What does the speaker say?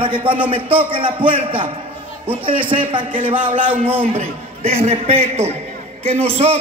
Para que cuando me toquen la puerta, ustedes sepan que le va a hablar un hombre de respeto, que nosotros.